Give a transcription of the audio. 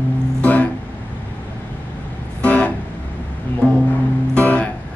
Và 1 và.